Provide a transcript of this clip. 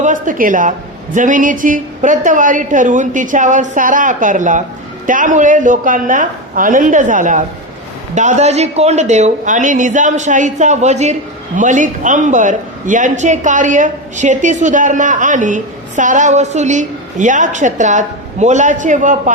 बंदोबस्त केला. जमिनीची प्रतवारी ठरवून तिच्यावर सारा आकारला. त्यामुळे लोकांना आनंद झाला. दादाजी कोंडदेव आणि निजामशाहीचा वजीर मलिक अंबर यांचे कार्य शेती सुधारणा आणि सारा वसुली या क्षेत्रात मोलाचे व.